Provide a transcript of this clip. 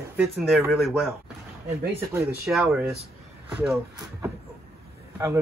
It fits in there really well. And basically the shower is, you know, I'm going